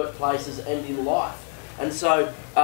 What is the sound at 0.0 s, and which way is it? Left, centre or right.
A man's voice, centre.